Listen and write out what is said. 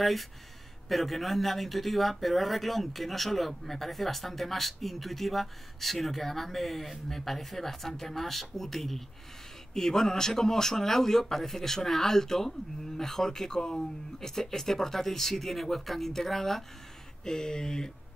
Drive, pero que no es nada intuitiva, pero Rclone, que no solo me parece bastante más intuitiva, sino que además me parece bastante más útil. Y bueno, no sé cómo suena el audio, parece que suena alto, mejor que con este portátil sí tiene webcam integrada.